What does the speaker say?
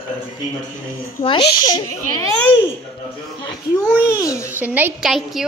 Why is there Hey! Snake.